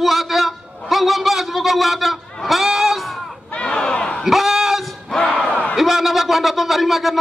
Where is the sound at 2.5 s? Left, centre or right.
Centre.